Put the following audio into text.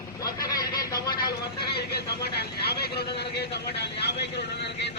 100కి 5 KG టమాటాలు, 100కి 5 KG టమాటాలు, 50కి 2.5 KG టమాటాలు, 50కి 2.5 కేజీ.